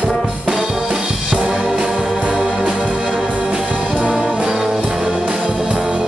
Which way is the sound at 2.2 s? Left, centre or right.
Right.